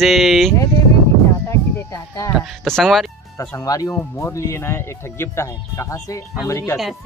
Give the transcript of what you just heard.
तो संगवारी हो, मोर लिए ना एक गिफ्ट है, कहाँ से? अमेरिका से।